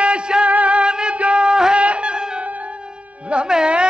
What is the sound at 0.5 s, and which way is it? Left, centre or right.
Music, right.